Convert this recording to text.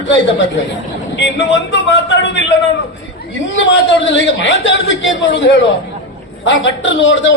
ಆಯ್ತಪ್ಪ ಅತ್ಲಾಗೆ. ಇನ್ನು ಒಂದು ಮಾತಾಡುವುದಿಲ್ಲ ನಾನು. ಇನ್ನು ಮಾತಾಡುದಿಲ್ಲ. ಈಗ ಮಾತಾಡೋದಕ್ಕೆ ಏನ್ ಮಾಡುದು ಹೇಳು? ಆ ಭಟ್ರು ನೋಡ್ದೆ.